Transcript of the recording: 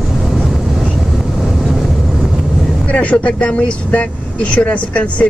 Хорошо, тогда мы сюда еще раз в конце.